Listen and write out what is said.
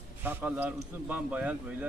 Sakallar uzun, bambayaz böyle.